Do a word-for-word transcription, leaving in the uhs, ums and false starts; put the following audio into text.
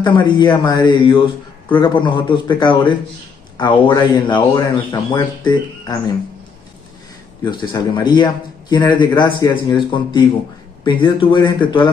María, Madre de Dios, ruega por nosotros pecadores, ahora y en la hora de nuestra muerte. Amén. Dios te salve María, llena eres de gracia, el Señor es contigo. Bendita tú eres entre todas las